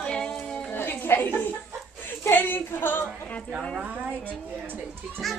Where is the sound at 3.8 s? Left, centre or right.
Right.